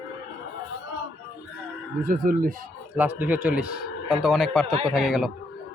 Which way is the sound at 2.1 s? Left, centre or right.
Right.